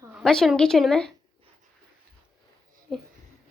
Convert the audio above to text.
Başlıyorum, geç önüme.